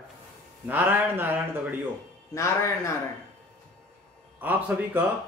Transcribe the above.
नारायण नारायण दगड़ियों। नारायण नारायण। आप सभी का।